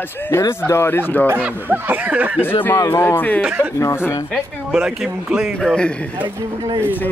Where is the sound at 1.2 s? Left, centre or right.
Right.